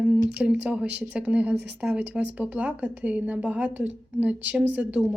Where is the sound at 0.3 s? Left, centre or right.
Right.